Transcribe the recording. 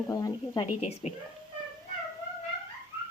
ఇంకో దానికి రెడీ చేసి పెట్టుకో.